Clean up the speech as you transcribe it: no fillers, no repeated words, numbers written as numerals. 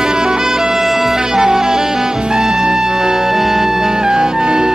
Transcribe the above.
(no speech)